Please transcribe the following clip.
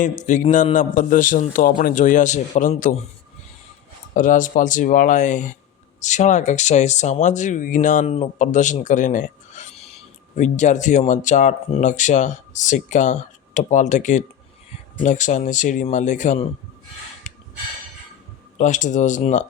વિજ્ઞાનના પ્રદર્શન તો આપણે જોયા છે, પરંતુ રાજપાલસિંહ વાળાએ શાળા કક્ષાએ સામાજિક વિજ્ઞાનનું પ્રદર્શન કરીને વિદ્યાર્થીઓમાં ચાર્ટ, નકશા, સિક્કા, ટપાલ ટિકિટ, નકશાની સીડીમાં લેખન, રાષ્ટ્રધ્વજના.